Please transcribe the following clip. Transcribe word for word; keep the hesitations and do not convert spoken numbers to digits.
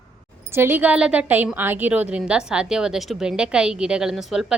ಚಳಿಗಾಲದ ಟೈಮ್ ಆಗಿರೋದ್ರಿಂದ ಸಾಧ್ಯವಾದಷ್ಟು ಬೆಂಡೆಕಾಯಿ ಗಿಡಗಳನ್ನು ಸ್ವಲ್ಪ.